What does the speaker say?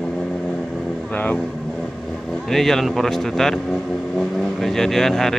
Ini Jalan Poros Tutar. Kejadian hari